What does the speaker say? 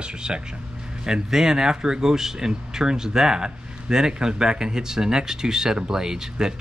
Section. And then after it goes and turns that, then it comes back and hits the next two set of blades that